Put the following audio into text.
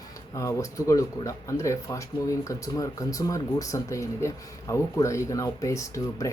ವಸ್ತುಗಳು ಕೂಡ, ಅಂದರೆ fast moving consumer goods ಅಂತ ಏನಿದೆ, ಅವು ಕೂಡ ಈಗ ನಾವು ಪೇಸ್ಟು, ಬ್ರಷ್.